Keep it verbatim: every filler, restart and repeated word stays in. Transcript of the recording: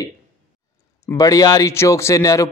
बड़ियारी चौक से नेहरू।